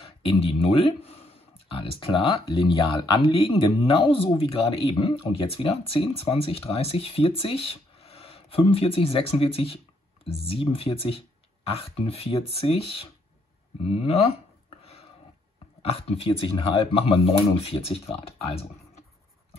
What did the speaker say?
In die 0. Alles klar, Lineal anlegen, genauso wie gerade eben. Und jetzt wieder 10, 20, 30, 40, 45, 46, 47, 48, na, 48,5, machen wir 49 Grad. Also.